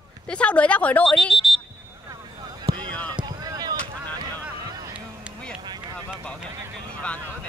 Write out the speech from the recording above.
Thế sao đuổi ra khỏi đội đi?